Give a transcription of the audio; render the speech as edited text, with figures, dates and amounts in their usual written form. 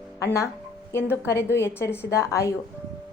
ಅಣ್ಣಾ ಎಂದು ಕರೆದು ಎಚ್ಚರಿಸಿದ ಆಯು.